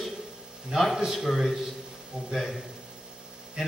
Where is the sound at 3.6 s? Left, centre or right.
Centre.